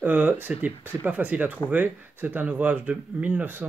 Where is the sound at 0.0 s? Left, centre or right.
Right.